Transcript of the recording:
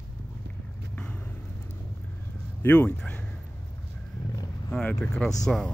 Юнька. А, это красава.